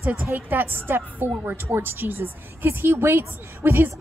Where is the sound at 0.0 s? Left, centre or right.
Right.